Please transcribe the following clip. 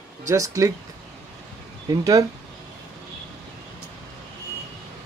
Just click enter.